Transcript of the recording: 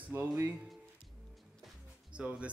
Slowly. So the